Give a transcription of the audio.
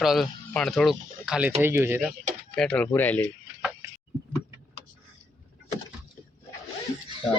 Petrol પણ થોડુંક ખાલી થઈ ગયું છે, તો પેટ્રોલ પુરાઈ લેવી.